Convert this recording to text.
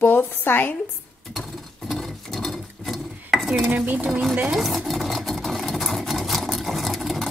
Both sides. You're going to be doing this.